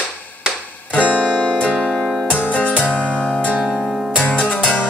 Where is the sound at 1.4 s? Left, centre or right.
Left.